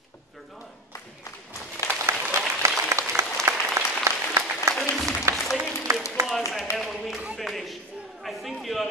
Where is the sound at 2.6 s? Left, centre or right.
Right.